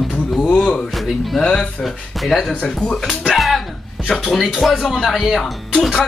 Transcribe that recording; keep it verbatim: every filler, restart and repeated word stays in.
Boulot, j'avais une meuf, et là d'un seul coup, bam! Je suis retourné trois ans en arrière, tout le travail.